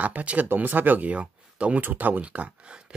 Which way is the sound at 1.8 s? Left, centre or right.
Right.